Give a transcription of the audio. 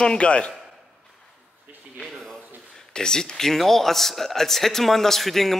Schon geil. Richtig edel aus. Der sieht genau, als hätte man das für den gemacht.